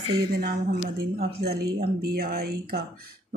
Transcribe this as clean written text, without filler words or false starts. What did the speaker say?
सय्यिदिना मुहम्मदिन अफ़ज़ली अंबियाइका।